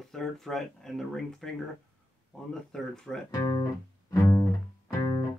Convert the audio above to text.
Third fret and the ring finger on the third fret.